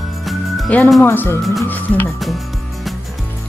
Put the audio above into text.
Ano mo kasi? Tingnan natin.